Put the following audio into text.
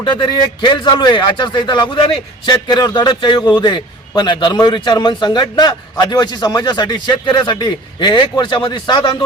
कुठेतरी एक खेळ चालू आहे. आचारसंहिता लागू दे आणि शेतकऱ्यावर दडपशाही होऊ दे, पण धर्मवीर विचार मंच संघटना आदिवासी समाजासाठी, शेतकऱ्यासाठी हे एक वर्षामध्ये 7 आंदोलन.